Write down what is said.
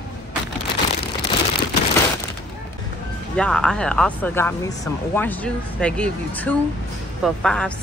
Y'all, I had also got me some orange juice. They give you 2 for 5.